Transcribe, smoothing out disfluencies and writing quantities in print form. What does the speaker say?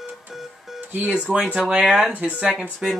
He is going to land his second spin.